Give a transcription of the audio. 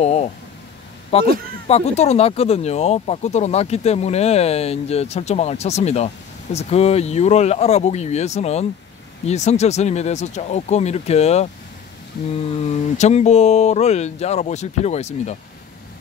빠꾸도로 났거든요. 빠꾸도로 났기 때문에 이제 철조망을 쳤습니다. 그래서 그 이유를 알아보기 위해서는 이 성철 스님에 대해서 조금 이렇게 정보를 이제 알아보실 필요가 있습니다.